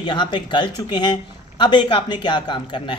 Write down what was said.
यहाँ पे गल चुके हैं। अब एक आपने क्या काम करना है।